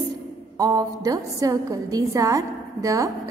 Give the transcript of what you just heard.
Of the circle. These are the